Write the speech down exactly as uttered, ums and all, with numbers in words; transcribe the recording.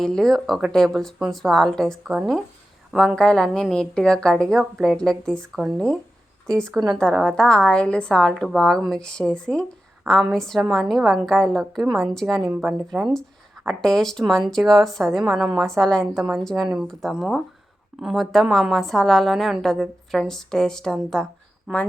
ఒక table spoon salt వేసుకొని వంకాయలన్నీ నీట్గా కడిగి ఒక ప్లేట్లోకి తీసుకోండి. తీసుకున్న తర్వాత ఆయిల్, సాల్ట్ బాగా మిక్స్ చేసి ఆ మిశ్రమాన్ని వంకాయలోకి మంచిగా నింపండి ఫ్రెండ్స్. ఆ టేస్ట్ మంచిగా వస్తుంది. మనం మసాలా ఎంత మంచిగా నింపుతామో మొత్తం ఆ మసాలాలోనే ఉంటుంది ఫ్రెండ్స్ టేస్ట్ అంతా.